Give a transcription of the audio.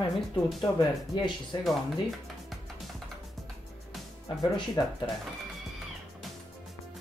Il tutto per 10 secondi a velocità 3.